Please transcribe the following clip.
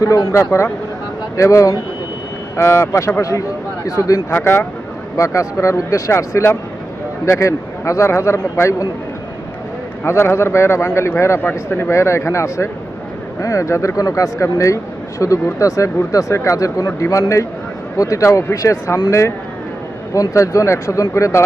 ছিল উমরা করা এবং পাশাপাশি কিছুদিন থাকা বা কাজ করার উদ্দেশ্যে আসছিলাম। দেখেন হাজার হাজার ভাই বোন, হাজার হাজার ভাইয়েরা, বাঙালি ভাইয়েরা, পাকিস্তানি ভাইয়েরা এখানে আছে। হ্যাঁ, যাদের কোনো কাজ কাম নেই, শুধু ঘুরতেছে ঘুরতেছে, কাজের কোনো ডিমান্ড নেই। প্রতিটা অফিসের সামনে 50 জন 100 জন করে দাঁড়া।